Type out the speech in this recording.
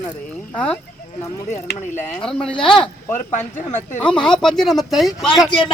நம்முடைய அரண்மனையில ஒரு பஞ்ச மெத்தை. ஆமா, பஞ்ச மெத்தை.